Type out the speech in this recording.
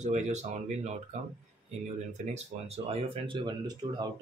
So guys, your sound will not come in your Infinix phone. So I hope friends you have understood how